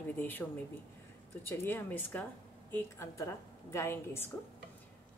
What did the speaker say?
विदेशों में भी। तो चलिए हम इसका एक अंतरा गाएंगे इसको।